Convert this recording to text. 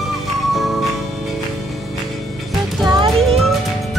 Is that Daddy?